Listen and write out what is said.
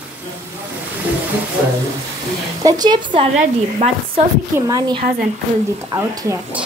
The chips are ready, but Sophie Kimani hasn't pulled it out yet.